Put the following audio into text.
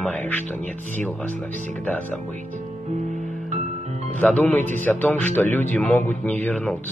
Что нет сил вас навсегда забыть. Задумайтесь о том, что люди могут не вернуться.